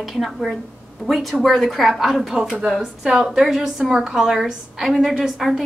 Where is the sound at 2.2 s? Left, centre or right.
Centre.